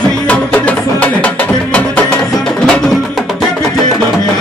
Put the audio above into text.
Yow di def fële, kenn mënu cee xam lu dul député.